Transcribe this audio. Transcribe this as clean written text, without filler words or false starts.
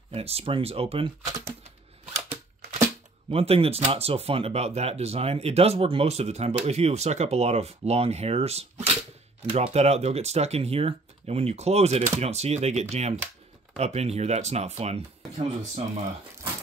And it springs open. One thing that's not so fun about that design, it does work most of the time, but if you suck up a lot of long hairs and drop that out, they'll get stuck in here. And when you close it, if you don't see it, they get jammed up in here. That's not fun. It comes with some